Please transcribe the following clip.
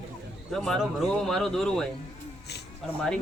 તો મારો ભરો મારો દોરો હોય પણ મારી.